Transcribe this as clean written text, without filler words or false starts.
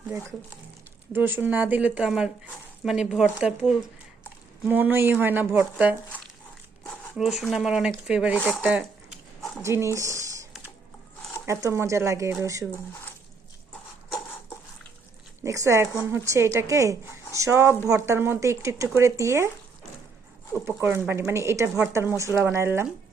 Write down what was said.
দেখো রসুন না দিলে তো আমার মানে ভর্তা পুরো মনেই হয় না ভর্তা। রসুন আমার অনেক ফেভারিট একটা জিনিস, এত মজা লাগে রসুন। দেখছো এখন হচ্ছে এটাকে সব ভর্তার মধ্যে একটু একটু করে দিয়ে উপকরণ বানিয়ে, মানে এটা ভর্তার মশলা বানাইলাম।